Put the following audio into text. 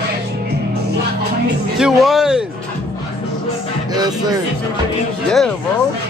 Q1. Yes, sir. Yeah, bro.